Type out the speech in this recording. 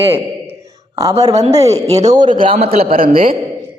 அவர் ஏதோ ஒரு கிராமத்தில் பிறந்து.